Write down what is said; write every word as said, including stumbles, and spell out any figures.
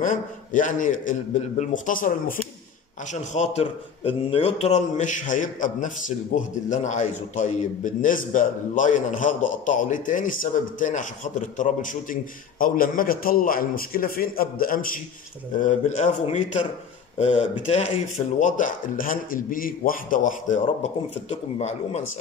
تمام؟ يعني بالمختصر المفيد، عشان خاطر ال neutral مش هيبقى بنفس الجهد اللي أنا عايزه. طيب بالنسبة لل line أنا هاخده اقطعه ليه تاني؟ السبب التاني عشان خاطر ال troubleshooting، أو لما اجي اطلع المشكلة فين ابدا امشي بالافوميتر بتاعي في الوضع اللي هنقل بيه واحدة واحدة. يا رب أكون فدتكم بمعلومة.